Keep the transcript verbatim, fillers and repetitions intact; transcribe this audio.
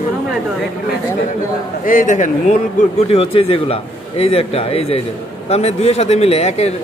এই দেখেন মূল গুটি হচ্ছে যেগুলা, এই যে একটা, এই যে এই যে, তার মানে দুইয়ের সাথে মিলে একের।